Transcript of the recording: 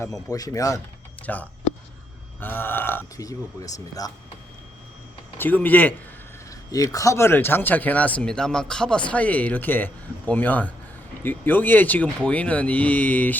한번 보시면, 자, 뒤집어 보겠습니다. 지금 이제 이 커버를 장착해 놨습니다만 커버 사이에 이렇게 보면 여기에 지금 보이는 이